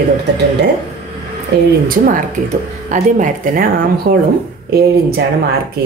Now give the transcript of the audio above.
ചെയ്ത് കൊടുത്തിട്ടുണ്ട്. 7 inch mark ചെയ്തു. അതേമാതിരി തന്നെ ആം ഹോളും 7 ഇഞ്ചാണ് മാർക്ക്.